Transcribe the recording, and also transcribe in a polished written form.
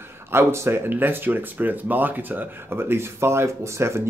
I would say unless you're an experienced marketer of at least 5 or 7